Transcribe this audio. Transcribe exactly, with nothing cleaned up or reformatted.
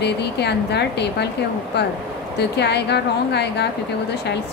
के अंदर टेबल के ऊपर, तो क्या आएगा? रॉन्ग आएगा, क्योंकि वो तो शेल्फ।